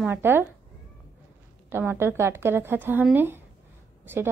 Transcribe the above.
टमाटर काट कर रखा था हमने, उसे।